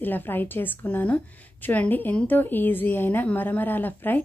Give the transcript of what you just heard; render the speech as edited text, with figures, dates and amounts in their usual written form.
ఇలా ఫ్రై చేసుకున్నాను. చూడండి, ఎంతో ఈజీ అయిన మరమరాల ఫ్రై.